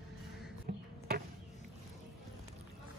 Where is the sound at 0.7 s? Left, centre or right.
Right.